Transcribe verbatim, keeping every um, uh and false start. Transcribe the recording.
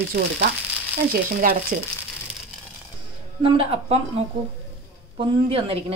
ഒഴിച്ചു കൊടുക്കാം. അതിനുശേഷം ഇത് അടച്ച് വെക്കാം. നമ്മുടെ അപ്പം നോക്കൂ, പൊന്തി വന്നിരിക്കുന്നത്.